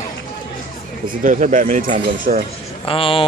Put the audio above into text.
Because her back many times, I'm sure. Oh.